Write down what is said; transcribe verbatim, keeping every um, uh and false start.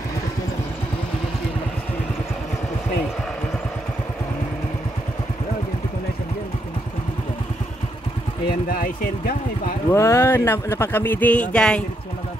Ayan da Aisel dyan. Wow, na, napang kami di, jay.